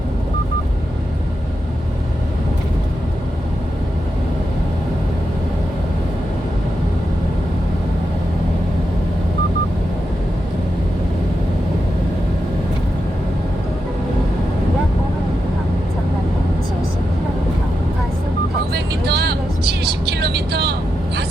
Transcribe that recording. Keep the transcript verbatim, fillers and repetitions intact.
약 오백 미터 전방에 칠십 킬로미터 과속 오백 미터 앞 칠십 킬로미터.